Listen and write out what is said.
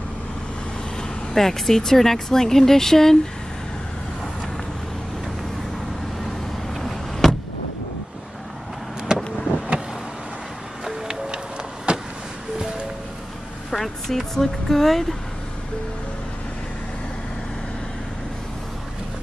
Back seats are in excellent condition. Front seats look good.